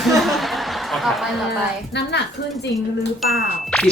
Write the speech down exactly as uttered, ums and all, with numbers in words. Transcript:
ต่อไปต่อไป น้ำหนักขึ้นจริงหรือเปล่า